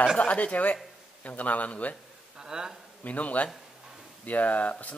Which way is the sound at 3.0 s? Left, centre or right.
Left.